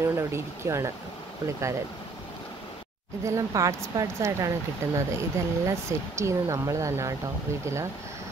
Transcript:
അവിടെ ഇരിക്കുകയാണ് പുള്ളിക്കാരൻ. ഇതെല്ലാം പാർട്സ് പാർട്സ് ആയിട്ടാണ് കിട്ടുന്നത്. ഇതെല്ലാം സെറ്റ് ചെയ്യുന്നത് നമ്മൾ തന്നെ കേട്ടോ വീട്ടിൽ.